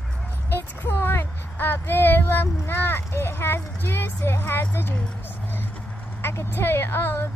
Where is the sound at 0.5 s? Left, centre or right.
Left.